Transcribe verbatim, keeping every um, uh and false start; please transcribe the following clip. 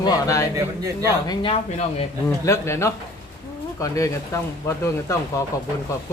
ว่าได้ เดี๋ยวมันยืดยาว บอกให้ยาวพี่น้องเอ้ยเลิกเลยเนาะ ก่อนเดินก็ต้องบ่ต้นก็ต้องขอขอบคุณขอบ